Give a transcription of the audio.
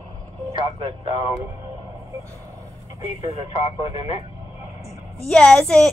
Chocolate, pieces of chocolate in it. Yes,